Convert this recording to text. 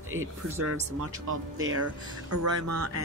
It preserves much of their aroma.